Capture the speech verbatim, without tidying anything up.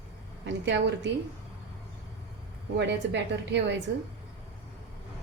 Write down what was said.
आणि त्यावरती वड्याचं बॅटर ठेवायचं.